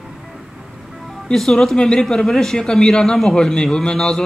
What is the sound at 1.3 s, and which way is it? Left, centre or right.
Speech, centre.